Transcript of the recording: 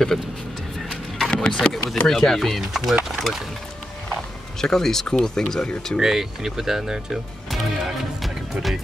Tiffin. Always take it with a W. Free caffeine. Whip, whipping. Check out these cool things out here too. Hey, can you put that in there too? Oh yeah, I can put a.